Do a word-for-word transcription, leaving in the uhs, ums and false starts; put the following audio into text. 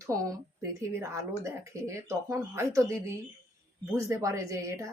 প্রথম পৃথিবীর আলো দেখে, তখন হয়তো দিদি বুঝতে পারে যে এটা।